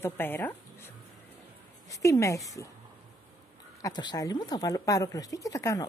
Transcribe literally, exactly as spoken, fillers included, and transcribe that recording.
Εδώ πέρα, στη μέση. Από το σάλι μου θα βάλω, πάρω κλωστή και θα κάνω.